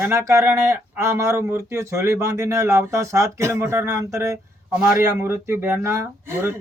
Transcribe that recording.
એના કારણે આ અમારું મૂર્તિઓ છોલી બાંધીને લાવતા 7 કિલોમીટરના અંતરે અમારી આ મૂર્તિ બેનના મૂર્તિ.